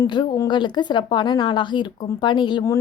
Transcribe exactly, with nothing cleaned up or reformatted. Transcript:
இன்று உங்களுக்கு சிறப்பான நாளாக இருக்கும். பணியில்.